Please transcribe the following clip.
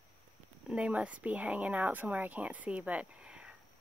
They must be hanging out somewhere I can't see, but